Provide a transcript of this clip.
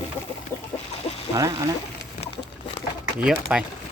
เอาละเอาละ เยอะไป